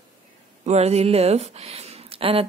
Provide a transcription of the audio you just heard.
where they live. And at